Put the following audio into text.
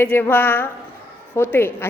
जेव्हा होते.